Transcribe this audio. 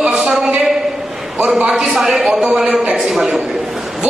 अफसर होंगे और बाकी सारे ऑटो वाले और टैक्सी वाले होंगे। वो।